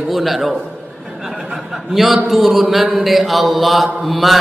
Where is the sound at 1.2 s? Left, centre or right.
Centre.